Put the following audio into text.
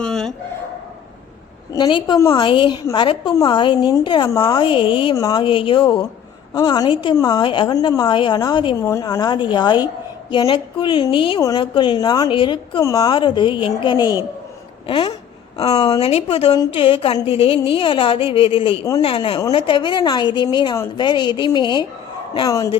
நினைப்புமாய் மறப்புமாய் நின்ற மாயை மாயையோ அனைத்துமாய் அகண்டமாய் அனாதி முன் அனாதியாய் எனக்குள் நீ உனக்குள் நான் இருக்குமாறது எங்கனே. நினைப்பதொன்று கண்டிலே நீ அல்லாது வேறில்லை. உன்னை தவிர நான் எதையுமே, நான் வேறு எதையுமே நான் வந்து.